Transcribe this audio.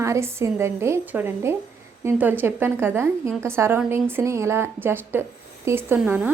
మారేసిందండి. చూడండి, నేను తొలి చెప్పాను కదా, ఇంకా సరౌండింగ్స్ని ఇలా జస్ట్ తీస్తున్నాను.